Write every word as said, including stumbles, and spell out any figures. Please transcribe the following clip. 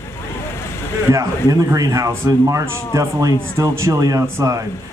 Yeah, in the greenhouse. In March, definitely still chilly outside.